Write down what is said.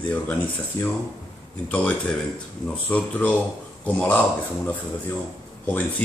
De organización en todo este evento. Nosotros, como ALAO, que somos una asociación jovencita,